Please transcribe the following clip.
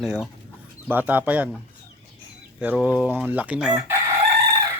Oh. Bata pa yan. Pero ang laki na oh.